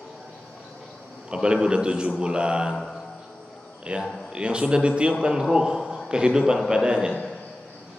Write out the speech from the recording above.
Apalagi udah 7 bulan, ya, yang sudah ditiupkan ruh kehidupan padanya.